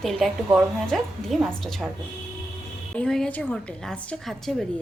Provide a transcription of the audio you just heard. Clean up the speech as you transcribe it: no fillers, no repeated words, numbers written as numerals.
তেলটা একটু গরম হয়ে যাক, দিয়ে মাছটা ছাড়বো। এই হয়ে গেছে হোটেল, আসছে খাচ্ছে বেরিয়ে।